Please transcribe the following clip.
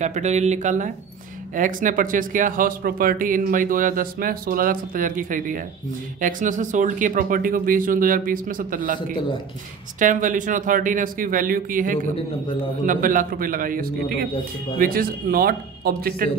Capital gain निकालना है। X ने परचेज किया house property in मई 2010 में 16,70,000 की खरीदी है। एक्स ने उसे सोल्ड किया प्रॉपर्टी को 20 जून 2020 में 70 लाख की। 70 लाख की। Stamp valuation authority ने उसकी वैल्यू की है 90 लाख। 90 लाख रुपए लगाई है उसकी, ठीक है, which is not objected.